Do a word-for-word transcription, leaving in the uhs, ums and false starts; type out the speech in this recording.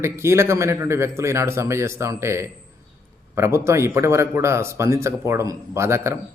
కీలకమైనటువంటి వ్యక్తులు ఈనాడు సమ్మె చేస్తూ ఉంటే ప్రభుత్వం ఇప్పటి వరకు కూడా స్పందించకపోవడం బాధాకరం.